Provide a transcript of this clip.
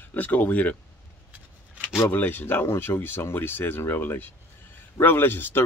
Let's go over here to Revelations. I want to show you something what he says in Revelation. Revelation.